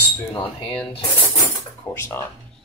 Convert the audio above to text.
Spoon on hand? Of course not.